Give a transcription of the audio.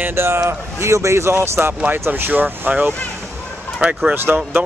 And he obeys all stoplights, I'm sure. I hope. All right, Chris, don't